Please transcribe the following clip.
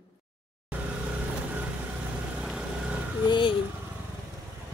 Yay.